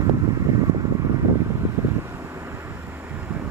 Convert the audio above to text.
(no speech)